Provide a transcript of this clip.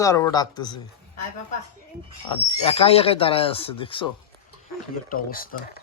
আর ও ডাকতেছে, আর একাই একাই দাঁড়ায় আসছে, দেখছো কি একটা অবস্থা।